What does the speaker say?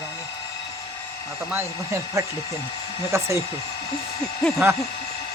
जाऊन ये. आता माझी पण फाटली, मी कसं येऊ? हा?